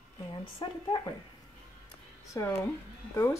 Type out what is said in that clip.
And set it that way. So those